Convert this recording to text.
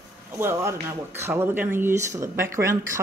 Well, I don't know what colour we're going to use for the background colour.